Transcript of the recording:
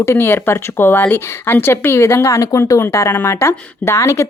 గూటిని ఏర్పరచుకోవాలి అని చెప్పి ఈ విధంగా అనుకుంటూ ఉంటారనమాట. దానికి.